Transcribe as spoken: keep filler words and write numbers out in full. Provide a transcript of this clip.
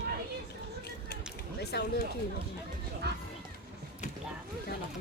ไปเซาเรือขี่มา cho nó.